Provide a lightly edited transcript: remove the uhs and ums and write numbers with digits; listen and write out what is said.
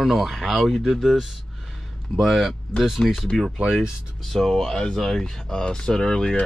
Don't know how he did this, but this needs to be replaced. So as I said earlier,